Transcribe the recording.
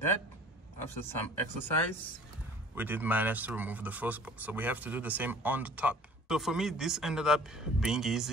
That, after some exercise, we did manage to remove the first bolt. So we have to do the same on the top. So for me, this ended up being easy.